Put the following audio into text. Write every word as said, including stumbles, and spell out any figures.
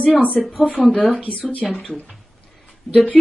En cette profondeur qui soutient tout. Depuis.